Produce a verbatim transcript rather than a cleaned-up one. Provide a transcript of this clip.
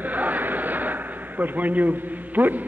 But when you put